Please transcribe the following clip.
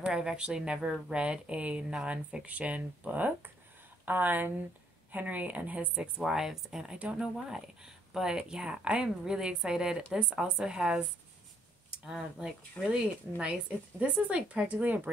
I've actually never read a nonfiction book on Henry and his six wives, and I don't know why. But yeah, I am really excited. This also has like really nice, this is like practically a